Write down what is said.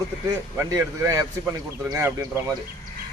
கொடுத்துட்டு வண்டி எடுத்துக்கிறேன், எஃப்சி பண்ணி கொடுத்துருங்க அப்படின்ற மாதிரி.